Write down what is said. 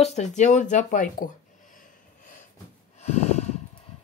Просто сделать запайку.